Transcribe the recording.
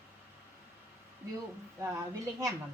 วิลลิงแฮม